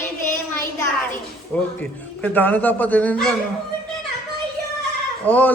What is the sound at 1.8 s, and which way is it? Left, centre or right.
A man's voice, centre.